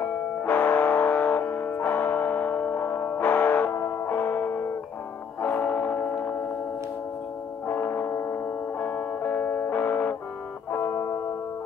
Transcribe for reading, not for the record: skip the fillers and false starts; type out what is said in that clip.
(no speech)